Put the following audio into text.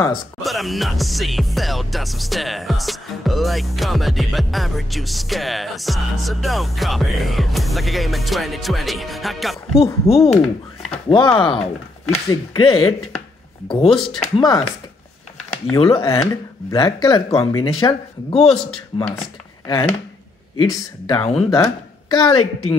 Mask. But I'm not C, fell down some stairs. Like comedy, but I produce scares. So don't copy. Like a game in 2020, I got. Hoo-hoo! Wow, it's a great ghost mask. Yellow and black color combination ghost mask, and it's down the collecting.